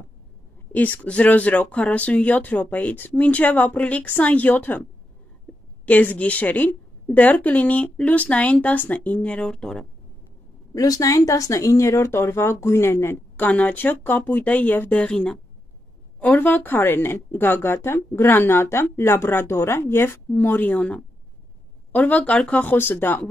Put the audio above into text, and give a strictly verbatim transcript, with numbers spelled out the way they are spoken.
Իսկ զրո զրո քառասունյոթ րոպեից մինչև ապրիլի քսանյոթը կեսգիշերին դեռ կլինի լուսնային տասնիններորդ օրը։ Լուսնային տասնիններորդ օրվա գույներն են՝ կանաչը, կապույտը և դեղինը։ Օրվա քարերն են՝ գագաթը, գրանատը, լաբրադորը և մորիոնը։ Օրվա կարգախոսը դա։